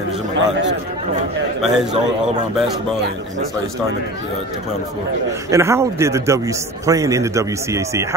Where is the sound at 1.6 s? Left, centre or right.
Centre.